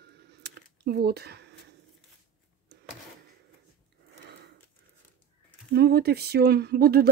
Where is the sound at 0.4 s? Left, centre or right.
Right.